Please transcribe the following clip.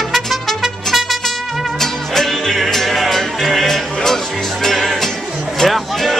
Ja.